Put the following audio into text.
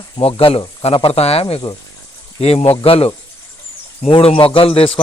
మొగ్గలు కనపడతాయా మీకు? ఈ మొగ్గలు 3 మొగ్గలు తీసుకొని.